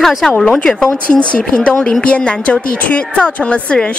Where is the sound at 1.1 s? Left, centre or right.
Centre.